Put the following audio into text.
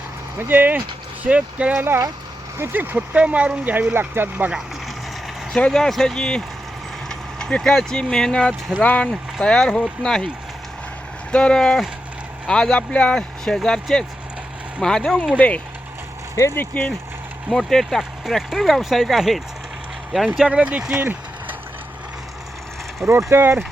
म्हणजे शेतकऱ्याला किती खुट्टं मारून घ्यावी लागतात बघा. सहजासहजी पिकाची मेहनत, रान तयार होत नाही. तर आज आपल्या शेजारचेच महादेव मुडे हे देखील मोठे ट्रॅक्टर व्यावसायिक आहेत. यांच्याकडे देखील रोटर.